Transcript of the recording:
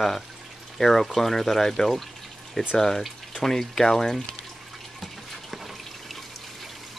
Aero cloner that I built. It's a 20-gallon.